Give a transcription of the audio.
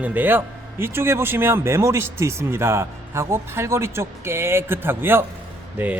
있는데요. 이쪽에 보시면 메모리 시트 있습니다. 하고 팔걸이 쪽 깨끗하고요. 네.